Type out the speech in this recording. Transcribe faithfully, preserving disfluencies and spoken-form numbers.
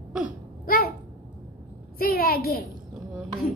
What? Say that again. Mm-hmm.